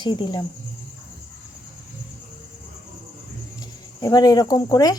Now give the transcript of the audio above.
দিলাম। এবার এরকম করে।